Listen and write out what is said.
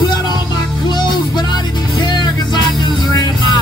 Blood on my clothes, but I didn't care 'cause I just ran my